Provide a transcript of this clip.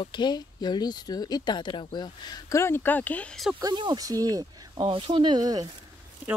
이렇게 열릴 수 있다 하더라고요. 그러니까 계속 끊임없이 손을